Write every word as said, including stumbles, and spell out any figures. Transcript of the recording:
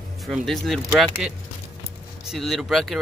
From this little bracket, see the little bracket?